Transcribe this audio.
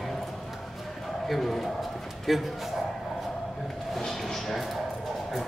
Here, Rory. Here. Here. Mr. Jack.